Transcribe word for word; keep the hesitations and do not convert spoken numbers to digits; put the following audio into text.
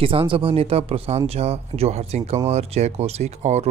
किसान सभा नेता प्रशांत झा, जवाहर सिंह कंवर, जय कौशिक और।